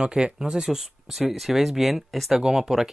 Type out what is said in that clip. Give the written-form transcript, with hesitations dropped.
Que no sé si veis bien esta goma por aquí.